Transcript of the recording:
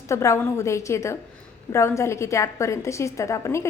Brown होऊ द्यायचे. तर ब्राऊन झाले की ते आतपर्यंत शिजतात. आपण नाही का.